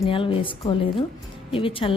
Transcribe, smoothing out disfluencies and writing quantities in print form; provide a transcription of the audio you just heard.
ధనియాలు వేసుకోలేదు. ఇవి.